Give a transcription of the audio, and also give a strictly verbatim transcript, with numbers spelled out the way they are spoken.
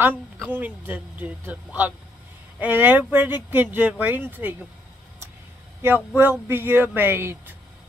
I'm going to do the vlog, and everybody can just wait and see. You will be amazed.